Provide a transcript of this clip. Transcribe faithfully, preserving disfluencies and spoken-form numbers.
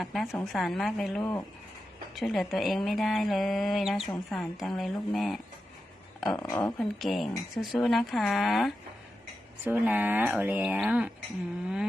น่าสงสารมากเลยลูก ช่วยเหลือตัวเองไม่ได้เลย น่าสงสารจังเลยลูกแม่ โอ้คนเก่ง สู้ๆนะคะ สู้นะ โอเลี้ยงอืม